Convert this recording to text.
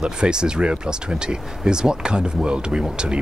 That faces Rio+20 is what kind of world do we want to leave?